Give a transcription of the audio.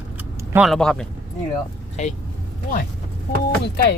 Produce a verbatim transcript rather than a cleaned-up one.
ฮอดแล้วบ่ครับนี่ นี่แล้ว ใช่โอ้ยโอ้ยใกล้